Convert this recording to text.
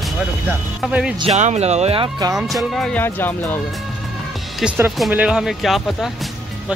यहाँ पे भी जाम लगा हुआ है, यहाँ काम चल रहा है, यहाँ जाम लगा हुआ है। किस तरफ को मिलेगा हमें क्या पता। बस।